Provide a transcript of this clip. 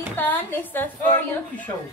Ethan, is that for you? Monkey show.